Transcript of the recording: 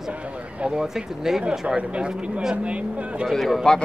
Although I think the Navy tried them afterwards. So they were popular.